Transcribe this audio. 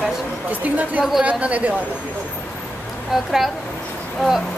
Ќе стигнат ли до крајот на неделата? Крајот.